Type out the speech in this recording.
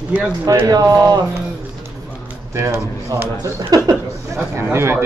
He has Damn. Oh, that's it. I knew it.